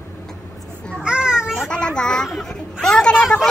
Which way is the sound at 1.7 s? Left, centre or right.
Centre.